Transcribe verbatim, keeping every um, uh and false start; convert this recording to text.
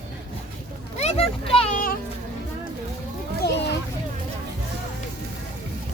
เฮ้ยตุ๊กแก ตุ๊กแก